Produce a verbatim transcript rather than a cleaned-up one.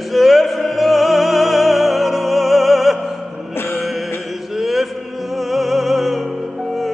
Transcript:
Fleurs, les fleurs.